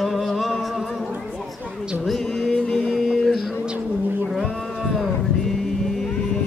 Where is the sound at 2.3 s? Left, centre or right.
Centre.